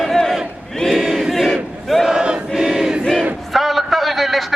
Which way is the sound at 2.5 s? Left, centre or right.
Centre.